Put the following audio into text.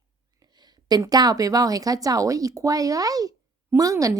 เป็นก้าวไปเว้าให้เขาเจ้า โอ๊ย อีควายเอ้ย มึงอั่น